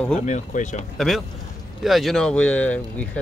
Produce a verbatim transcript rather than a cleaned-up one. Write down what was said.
Who? Emil Cuello. Emil? Yeah, you know, we, uh, we had.